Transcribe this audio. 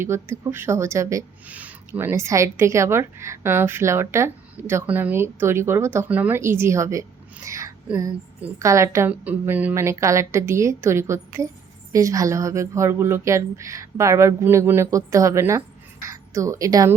করতে খুব সহজ হবে। মানে সাইড থেকে আবার ফ্লাওয়ারটা যখন আমি তৈরি করব তখন আমার ইজি হবে। কালারটা মানে কালারটা দিয়ে তৈরি করতে বেশ ভালো হবে। ঘরগুলোকে আর বারবার গুনে গুনে করতে হবে না। তো এটা আমি।